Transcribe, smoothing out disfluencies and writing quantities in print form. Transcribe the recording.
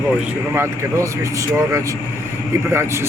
Wozić, gromadkę rozwieźć, przyorać i brać się.